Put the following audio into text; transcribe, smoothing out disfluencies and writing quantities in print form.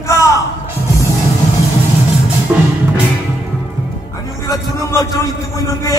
아니 우리가 두는 멀쩡히 뜨고 있는데.